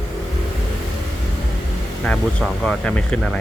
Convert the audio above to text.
หน้าบูท2ก็จะไม่ขึ้นอะไร